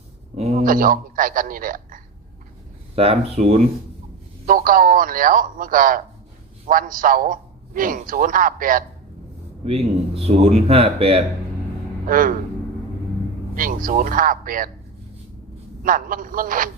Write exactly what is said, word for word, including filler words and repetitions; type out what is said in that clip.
อืม มันก็จะออกใกล้ๆกันนี่แหละ สามศูนย์ ตัวเก่าหั่นแหล้ว มันก็วันเสาร์วิ่งศูนย์ห้าแปด วิ่งศูนย์ห้าแปด เออ วิ่งศูนย์ห้าแปดนั่นมันมันมัน